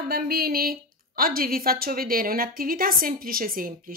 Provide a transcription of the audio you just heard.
Bambini, oggi vi faccio vedere un'attività semplice semplice.